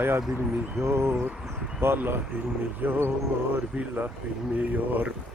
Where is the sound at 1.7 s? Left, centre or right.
Right.